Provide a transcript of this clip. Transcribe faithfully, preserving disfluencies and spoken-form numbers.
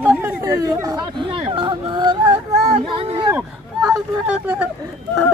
उन्हीं की बेटी के साथ न्याय होगा, अन्याय नहीं होगा।